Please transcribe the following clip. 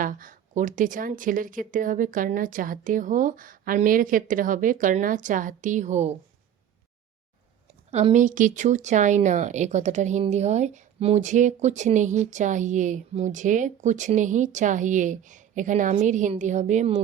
করতে চান ছেলের ক্ষেত্রে হবে করনা চাহতে হো, আর মেয়ের ক্ষেত্রে হবে করনা চাহতি হো। আমি কিছু চাই না, এ কথাটার হিন্দি হয় মুঝে কুছ নেহি চাহিয়ে। মুঝে কুছ নেহি চাহিয়ে। এখানে আমির হিন্দি হবে।